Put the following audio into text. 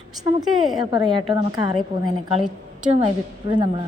പക്ഷെ നമുക്ക് പറയാം കേട്ടോ, നമുക്ക് കാറിൽ പോകുന്നതിനേക്കാൾ ഏറ്റവും വൈബ് എപ്പോഴും നമ്മൾ.